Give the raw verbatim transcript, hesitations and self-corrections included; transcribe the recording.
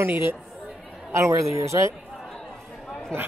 Don't need it. I don't wear the ears, right? No.